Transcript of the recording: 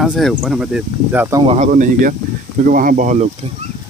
यहाँ से है ऊपर, मैं जाता हूँ, वहाँ तो नहीं गया क्योंकि वहाँ बहुत लोग थे।